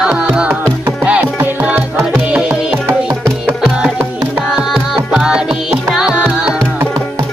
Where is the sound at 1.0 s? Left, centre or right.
Centre.